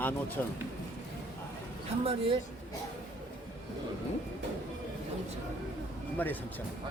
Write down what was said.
15,000원. 한 마리에? 응? 3,000원. 한 마리에 3,000원.